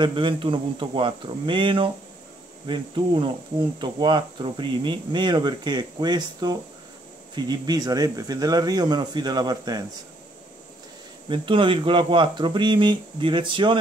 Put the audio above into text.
Sarebbe 21.4 meno 21.4 primi, meno perché questo φ di B sarebbe φ dell'arrivo meno φ della partenza. 21,4 primi, direzione.